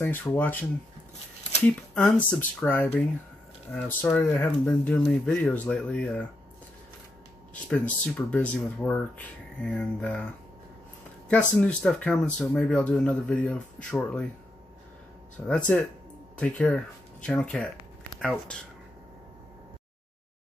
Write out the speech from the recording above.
Thanks for watching. Keep unsubscribing. Sorry I haven't been doing many videos lately. Just been super busy with work, and got some new stuff coming, so maybe I'll do another video shortly. So that's it. Take care. Channel Cat out.